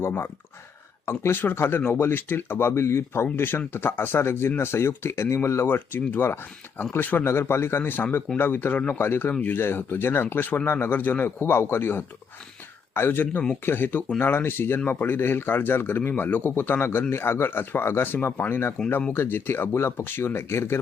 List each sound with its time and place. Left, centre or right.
0.0 s speech: left